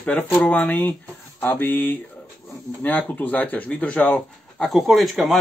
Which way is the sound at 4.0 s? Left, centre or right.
Centre.